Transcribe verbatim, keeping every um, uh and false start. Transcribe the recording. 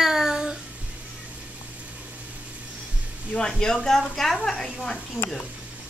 You want yo Gabba Gabba or you want Pingu?